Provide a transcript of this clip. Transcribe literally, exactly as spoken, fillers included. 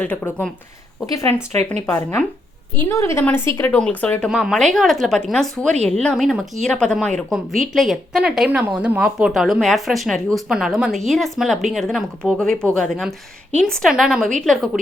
கொடுக்கும். Okay friends, try பண்ணி பாருங்கள். இன்னொரு விதமான சீக்ரெட் உங்களுக்கு சொல்லட்டுமா? மழை காலத்தில் பார்த்தீங்கன்னா சுவர் எல்லாமே நமக்கு ஈரப்பதமாக இருக்கும். வீட்டில் எத்தனை டைம் நம்ம வந்து மாப் போட்டாலும், air freshener use பண்ணாலும் அந்த ஈர ஸ்மெல் அப்படிங்கிறது நமக்கு போகவே போகாதுங்க. இன்ஸ்டண்ட்டாக நம்ம வீட்டில் இருக்கக்கூடிய